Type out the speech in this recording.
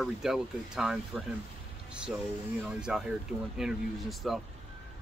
Delicate time for him. So, you know, he's out here doing interviews and stuff.